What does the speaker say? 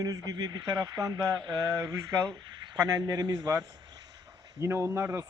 Gördüğünüz gibi bir taraftan da rüzgar panellerimiz var. Yine onlar da